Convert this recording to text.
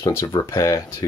Expensive repair to